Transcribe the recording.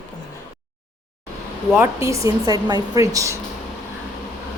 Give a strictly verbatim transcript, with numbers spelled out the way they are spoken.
What is inside my fridge?